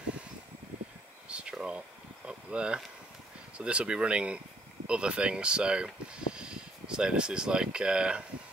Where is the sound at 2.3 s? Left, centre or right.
Centre.